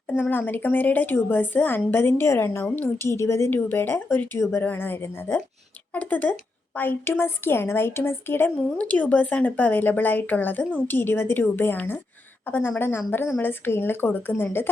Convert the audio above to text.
അപ്പം നമ്മൾ അമേരിക്കൻ മേരിയുടെ ട്യൂബേഴ്സ് 50-ന്റെ ഒരെണ്ണവും 120 രൂപയുടെ ഒരു ട്യൂബറുമാണ് വരുന്നത്. അടുത്തത് വൈറ്റ് മസ്കിയാണ്. വൈറ്റ് മസ്കിയുടെ 3 ട്യൂബേഴ്സാണ് ഇപ്പോൾ അവൈലബിൾ ആയിട്ടുള്ളത്. 120 രൂപയാണ്. അപ്പോൾ നമ്മുടെ നമ്പർ നമ്മൾ സ്ക്രീനിൽ കൊടുക്കുന്നുണ്ട്.